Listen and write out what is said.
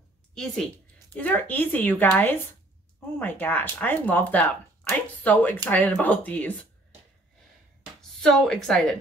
Easy. These are easy, you guys. Oh my gosh, I love them. I'm so excited about these. So excited.